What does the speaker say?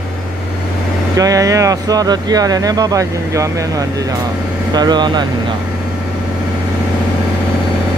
中央银行4号的第2-8星桥面团这样，在洛阳南停场。